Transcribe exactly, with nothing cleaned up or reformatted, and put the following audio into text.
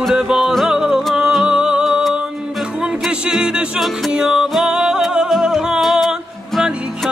باران به خون کشیده شد خیابان، ولی.